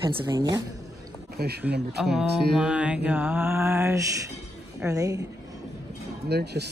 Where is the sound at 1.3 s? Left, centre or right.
Right.